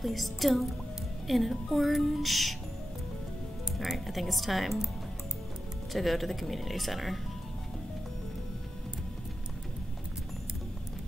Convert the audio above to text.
Please don't. And an orange. All right, I think it's time to go to the community center.